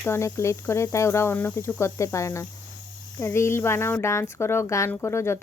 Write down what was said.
অনেক লেট করে, তাই ওরা অন্য কিছু করতে পারে না। রিল বানাও, ডান্স করো, গান করো, যত।